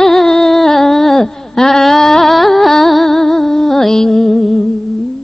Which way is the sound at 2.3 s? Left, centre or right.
Centre.